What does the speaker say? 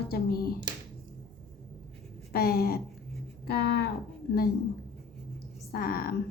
จะมี 8 9 1 3